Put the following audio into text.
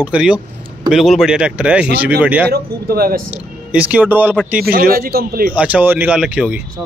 करियो, बिल्कुल बढ़िया ट्रैक्टर है, हिच भी बढ़िया। खूब दबाएगा इससे। इसकी ड्रॉल पट्टी पिछली जी कंप्लीट। अच्छा, वो निकाल रखी होगी।